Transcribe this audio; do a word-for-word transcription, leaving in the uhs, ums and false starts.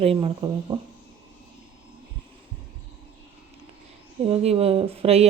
Fry ಮಾಡ್ಕೋಬೇಕು. ಇವಾಗ ಇವಾಗ ಫ್ರೈ.